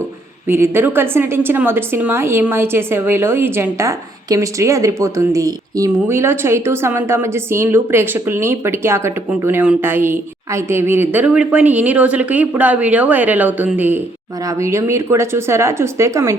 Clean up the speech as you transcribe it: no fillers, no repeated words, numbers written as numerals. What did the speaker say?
వీరిద్దరూ కలిసి నటించిన మొదటి సినిమా ఏం మాయ చేసావేలో ఈ జంట కెమిస్ట్రీ అదిరిపోతుంది. ఈ మూవీలో చైతు, సమంత మధ్య సీన్లు ప్రేక్షకుల్ని ఇప్పటికీ ఆకట్టుకుంటూనే ఉంటాయి. అయితే వీరిద్దరూ విడిపోయిన ఇన్ని రోజులకి ఇప్పుడు ఆ వీడియో వైరల్ అవుతుంది. మరి ఆ వీడియో మీరు కూడా చూసారా? చూస్తే కమెంట్.